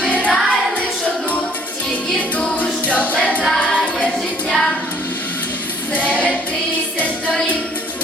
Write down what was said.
Вибирай лиш одну, тільки ту, що плекає життя. Серед тисяч доріг.